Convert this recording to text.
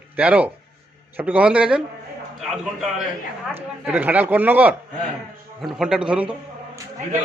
13। সাপটি কখন দেখেছেন? আধ ঘন্টা। এটা ঘাটাল কোন্নগর। ফোনটা একটু ধরুন তো।